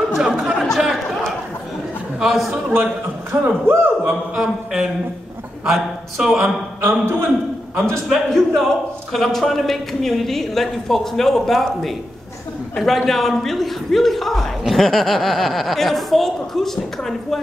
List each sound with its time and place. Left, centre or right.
0.1 s chatter: centre
2.1 s a man's voice: centre
2.7 s a man's voice: right
4.4 s a sound: centre
5.7 s a man's voice: centre
6.8 s a man's voice: right
8.1 s a man's voice: centre